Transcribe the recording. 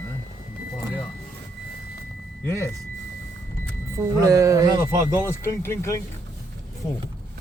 Find out. Yes. Full เลย Another $5. Clink, clink, clink. Full.